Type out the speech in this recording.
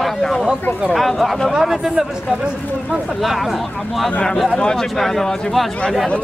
احنا ما نريد نفسنا بس المنطقة. لا عمو، هذا واجبنا، هذا واجب علينا.